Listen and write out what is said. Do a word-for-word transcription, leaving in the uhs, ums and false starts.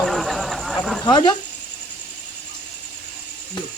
આપણે ખાવા દો.